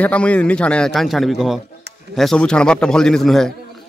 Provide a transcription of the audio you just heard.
ହେଟା ମୁଇଁ ନି ଛାଣେ, କାଇଁ ଛାଣବି କହ? ହେ ସବୁ ଛାଣବାରଟା ଭଲ୍ ଜିନିଷ୍ ନୁହେଁ।